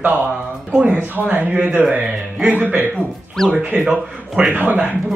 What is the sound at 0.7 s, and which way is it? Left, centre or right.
Speech, right.